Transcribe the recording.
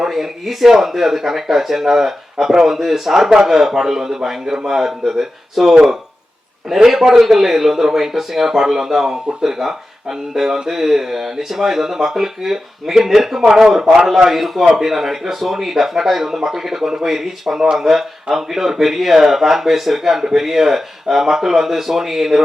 எனக்கு ஈஸியாக வந்து அது கனெக்ட் ஆச்சு. அப்புறம் வந்து சார்பாக பாடல் வந்து பயங்கரமாக இருந்தது. ஸோ நிறைய பாடல்கள் இதில் வந்து ரொம்ப இன்ட்ரெஸ்டிங்கான பாடல் வந்து அவன் கொடுத்துருக்கான். அண்டு வந்து நிச்சயமா இது வந்து மக்களுக்கு மிக நெருக்கமான ஒரு பாடலா இருக்கும் அப்படின்னு நான் நினைக்கிறேன். சோனி டெஃபினட்டா இது வந்து மக்கள்கிட்ட கொண்டு போய் ரீச் பண்ணுவாங்க. அவங்க கிட்ட ஒரு பெரிய ஃபேன் பேஸ் இருக்கு. அண்ட் பெரிய மக்கள் வந்து சோனி நிறுவனம்.